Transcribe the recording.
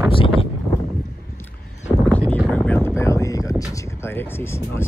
Plenty of room round the bow there. You've got checker plate access, nice.